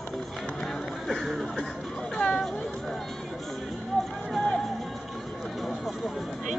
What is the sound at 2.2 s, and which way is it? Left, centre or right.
Speech, centre.